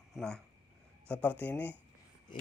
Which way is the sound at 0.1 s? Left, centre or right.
Centre.